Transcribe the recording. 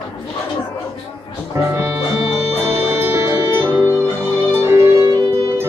(no speech)